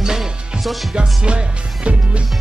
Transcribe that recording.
Man, so she got slammed.